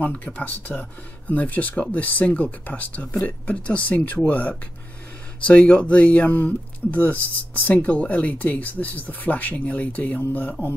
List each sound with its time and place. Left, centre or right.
0.0 s speech: centre